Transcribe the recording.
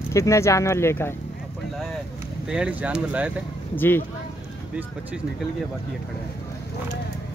कितने जानवर लेकर आए? अपन लाए 43 जानवर लाए थे। जी। 20-25 निकल गए, बाकी ये खड़े हैं।